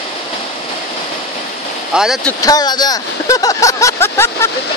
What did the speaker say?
आजा चुत्था राजा।